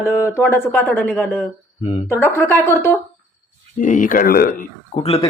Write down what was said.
तोंडाचं कातडं निघालं, तर डॉक्टर काय करतो? हे इकडलं कुठलं तरी.